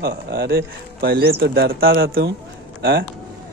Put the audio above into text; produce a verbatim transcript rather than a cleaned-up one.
अरे पहले तो डरता था तुम, आ?